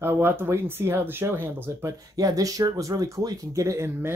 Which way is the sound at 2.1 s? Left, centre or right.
Right.